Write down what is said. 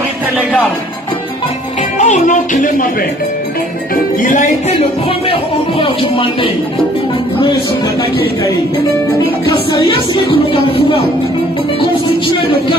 Légale. Anw n'o kɛlɛ ma bɛn. Il a été le premier empereur du Mandé, n'o ye Sunjata Keyita ye. Ka sariya sigi Kurukanfuga constitué de.